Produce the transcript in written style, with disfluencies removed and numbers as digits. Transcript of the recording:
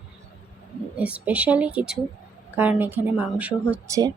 Specially কিছু, কারণ এখানে মাংস হচ্ছে।